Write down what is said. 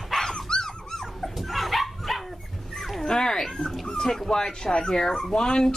All right, take a wide shot here. 1,